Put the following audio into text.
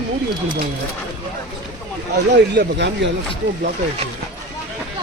மூடி வச்சிருப்பாங்க. அதெல்லாம் இல்லை, இப்போ காமிக்க அதெல்லாம் சுத்தமாக பிளாக் ஆயிடுச்சு.